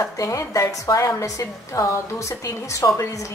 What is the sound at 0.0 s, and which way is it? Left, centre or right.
A woman's voice, left.